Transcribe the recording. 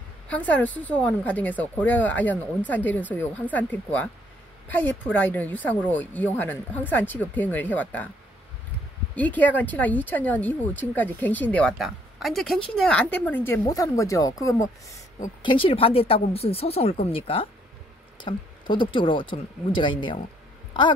황산을 수송하는 과정에서 고려아연 온산제련소의 황산 탱크와 파이프라인을 유상으로 이용하는 황산 취급 대행을 해왔다. 이 계약은 지난 2000년 이후 지금까지 갱신돼 왔다. 아, 이제 갱신이 안 되면 이제 못하는 거죠. 그거 뭐 갱신을 반대했다고 무슨 소송을 겁니까? 참 도덕적으로 좀 문제가 있네요. 아,